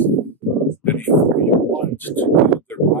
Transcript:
That if we want to do the